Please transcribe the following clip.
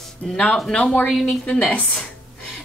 No more unique than this.